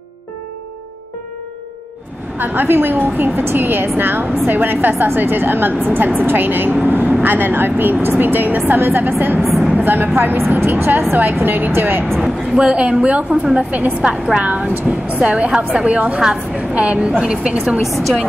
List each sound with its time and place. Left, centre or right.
2.3 s a woman's voice: right
6.9 s vehicle: right
7.2 s a woman's voice: right
9.4 s vehicle: centre
9.8 s a woman's voice: right
12.2 s a woman's voice: centre